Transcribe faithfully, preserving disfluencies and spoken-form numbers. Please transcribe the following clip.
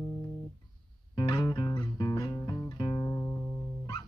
(no speech)